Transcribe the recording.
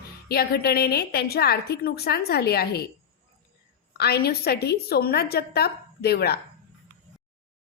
या घटनेने त्यांचे आर्थिक नुकसान झाले आहे. आय न्यूजसाठी सोमनाथ जगताप, देवळा.